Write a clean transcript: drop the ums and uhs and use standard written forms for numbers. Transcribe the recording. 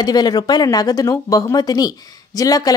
10,000 రూపాయల నగదును బహుమతిని జిల్లా కలెక్టర్.